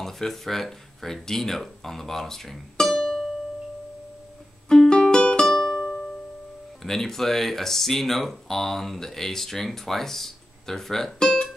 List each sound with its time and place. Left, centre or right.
0.0 s speech: centre
4.6 s music: centre
6.8 s speech: centre